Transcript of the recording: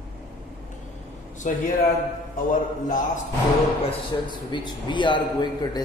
So here are our last four questions which we are going to